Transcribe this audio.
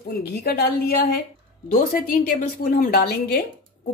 घी का डाल लिया है। 2 से 3 टेबलस्पून हम डालेंगे।